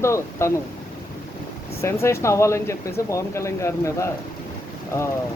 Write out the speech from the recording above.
తను సెన్సేషన్ అవ్వాలని చెప్పేసి పవన్ కళ్యాణ్ గారి మీద.